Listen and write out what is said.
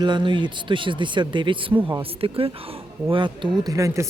Лануїд 169 смугастики. Ой, а тут, гляньте,